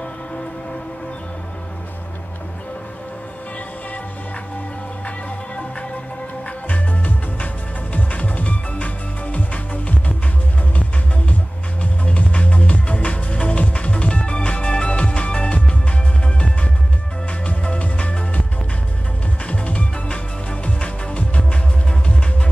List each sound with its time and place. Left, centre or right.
6.7 s music: left
11.8 s music: left
17.5 s music: left